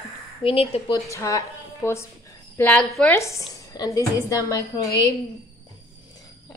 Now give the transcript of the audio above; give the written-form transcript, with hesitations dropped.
We need to put post plug first, and this is the microwave.